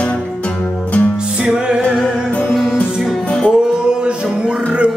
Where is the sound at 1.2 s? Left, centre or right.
Centre.